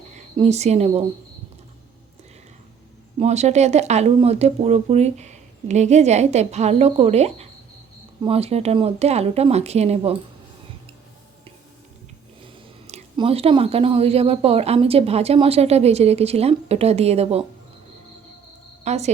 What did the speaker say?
মিশিয়ে নেব। মশলাটা যাতে আলুর মধ্যে পুরোপুরি লেগে যায়, তাই ভালো করে মশলাটার মধ্যে আলুটা মাখিয়ে নেব। মশলা মাখানো হয়ে যাওয়ার পর আমি যে ভাজা মশলাটা ভেজে রেখেছিলাম ওটা দিয়ে দেবো। আর।